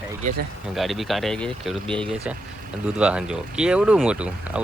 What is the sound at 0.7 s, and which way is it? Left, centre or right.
Speech, centre.